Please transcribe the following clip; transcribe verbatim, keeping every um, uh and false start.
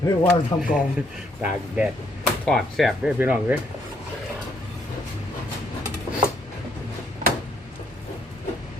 เรียกว่าทำกอง ตากแดดทอดแซ่บเด้อพี่น้องเอ้ย